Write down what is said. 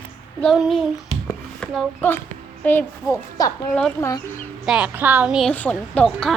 แล้วนี่ เราก็ไปปลูกสับปะรดมา แต่คราวนี้ฝนตกค่ะ